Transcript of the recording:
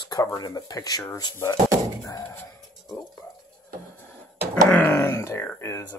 Covered in the pictures, but there is a